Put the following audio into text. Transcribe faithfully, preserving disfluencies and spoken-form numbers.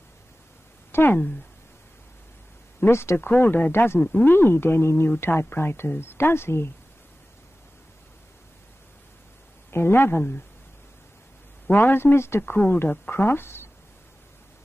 Ten. Mister Calder doesn't need any new typewriters, does he? Eleven. Was Mister Calder cross?